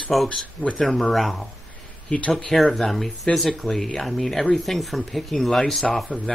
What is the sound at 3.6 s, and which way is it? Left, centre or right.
Speech, centre.